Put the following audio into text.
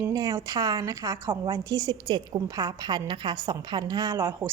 แนวทางนะคะของวันที่ 17 กุมภาพันธ์นะคะ